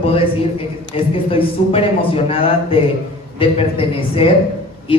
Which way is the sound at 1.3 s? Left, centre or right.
Left.